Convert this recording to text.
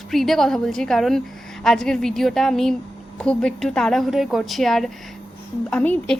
স্পিডে কথা বলছি, কারণ আজকের ভিডিওটা আমি খুব একটু তাড়াহুড়োই করছি। আর আমি।